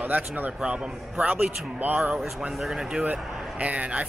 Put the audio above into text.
That's another problem. Probably tomorrow is when they're going to do it, and I